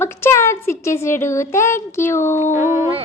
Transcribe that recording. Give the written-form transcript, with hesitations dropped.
మాకు ఛాన్స్ ఇచ్చేసాడు. Thank you.